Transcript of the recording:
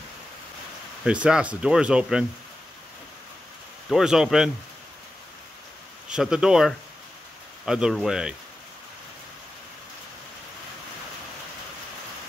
Hey, Sass, the door's open. Door's open. Shut the door. Other way.